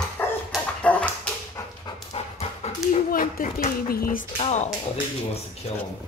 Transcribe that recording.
You want the babies. Oh. I think he wants to kill them.